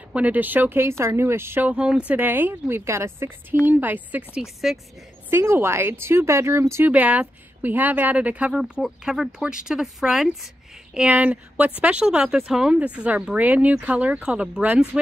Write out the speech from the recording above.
Wanted to showcase our newest show home today. We've got a 16 by 66 single wide, 2 bedroom, 2 bath. We have added a covered porch to the front. And what's special about this home, this is our brand new color called a Brunswick.